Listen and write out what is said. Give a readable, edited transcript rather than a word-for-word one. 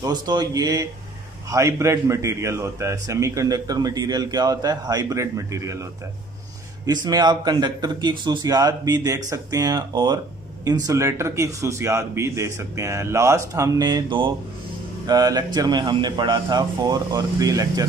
दोस्तों ये hybrid material होता है। सेमीकंडक्टर मटेरियल क्या होता है? हाइब्रिड मटेरियल होता है। इसमें आप कंडक्टर की खसूसियात भी देख सकते हैं और इंसुलेटर की खसूसियात भी देख सकते हैं। लास्ट हमने दो लेक्चर में हमने पढ़ा था, 4 और 3 लेक्चर।